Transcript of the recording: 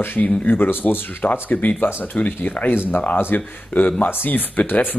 Maschinen über das russische Staatsgebiet, was natürlich die Reisen nach Asien massiv betreffen.